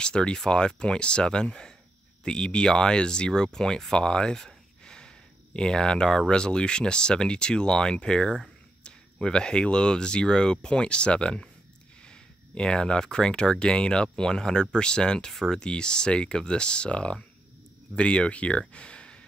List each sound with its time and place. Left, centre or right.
0.0 s speech: centre